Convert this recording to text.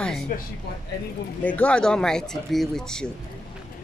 May God Almighty be with you.